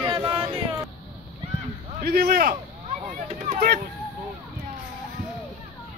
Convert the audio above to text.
Idi Ilija! Trk!